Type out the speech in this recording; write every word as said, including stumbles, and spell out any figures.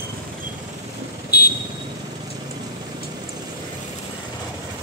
(no speech)